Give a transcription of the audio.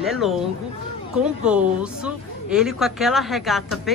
Ele é longo, com bolso, ele com aquela regata bem